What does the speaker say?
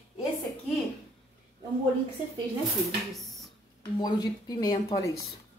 Esse aqui é o molhinho que você fez, né, filho? Isso. O molho de pimenta, olha isso.